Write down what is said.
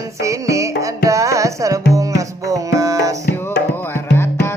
Sini dasar bungas-bungas. Juara.